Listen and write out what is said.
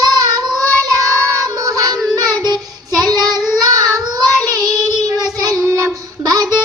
അലാ മുഹമ്മദ് സല്ലല്ലാഹു അലൈഹി വസല്ലം.